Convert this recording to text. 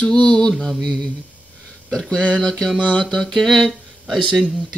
Sullami per quella chiamata che hai sentito.